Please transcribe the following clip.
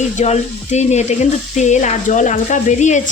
এই জল দিইনি, এটা কিন্তু তেল আর জল হালকা বেরিয়েছে।